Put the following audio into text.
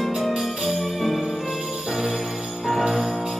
(no speech)